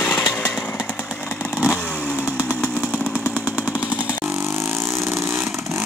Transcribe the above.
(no speech)